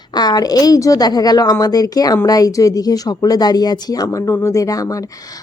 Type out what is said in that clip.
আর এই যে দেখা গেল আমাদেরকে, আমরা এই যে এদিকে সকলে দাঁড়িয়ে আছি, আমার ননদেরা, আমার